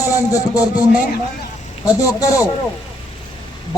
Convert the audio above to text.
అని చెప్పి కోరుతున్నాం. ప్రతి ఒక్కరూ.